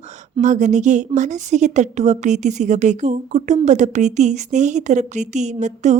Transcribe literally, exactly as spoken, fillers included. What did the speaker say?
ಮಗನಿಗೆ ಮನಸ್ಸಿಗೆ ತಟ್ಟುವ ಪ್ರೀತಿ ಸಿಗಬೇಕು. ಕುಟುಂಬದ ಪ್ರೀತಿ, ಸ್ನೇಹಿತರ ಪ್ರೀತಿ ಮತ್ತು.